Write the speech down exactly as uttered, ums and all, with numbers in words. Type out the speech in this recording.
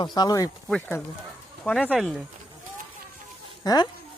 চালো এই পরিষ্কার কনে চাইলে। হ্যাঁ।